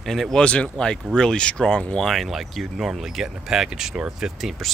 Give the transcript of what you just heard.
And it wasn't like really strong wine like you'd normally get in a package store, 15%